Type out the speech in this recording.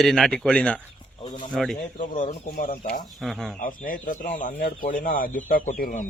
ನಾಟಿ ಕೋಳಿನ. ಹೌದು, ನಮ್ಮ ಸ್ನೇಹಿತರೊಬ್ರು ಅರುಣ್ ಕುಮಾರ್ ಅಂತ, ಅವ್ರ ಸ್ನೇಹಿತರ ಹತ್ರ ಒಂದು 12 ಕೋಳಿನ ಗಿಫ್ಟ್ ಆಗಿ ಕೊಟ್ಟಿರು.